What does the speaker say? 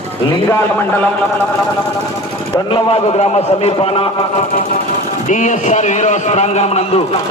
లింగాల మండలం దొండ్లవాగు గ్రామ సమీపాన డిఎస్ఆర్ వీరోస్ ప్రాంగణం నందు.